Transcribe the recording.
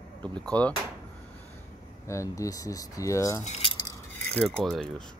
Duplicolor, and this is the clear coat I use.